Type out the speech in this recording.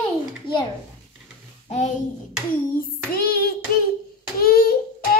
Here. A B C D E.